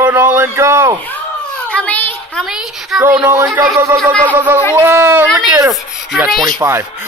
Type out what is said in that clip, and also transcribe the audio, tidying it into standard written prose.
Go, Nolan, go! How many? How many? Go, Nolan, go, go, go, go, go, go, go. Whoa, look at him. You got 25.